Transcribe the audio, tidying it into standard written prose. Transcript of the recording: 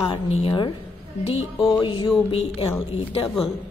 Near, DOUBLE double.